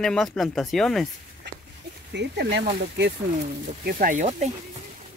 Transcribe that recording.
Tiene más plantaciones. Sí, tenemos lo que es ayote.